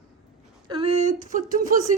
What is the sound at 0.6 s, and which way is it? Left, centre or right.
Speech, centre.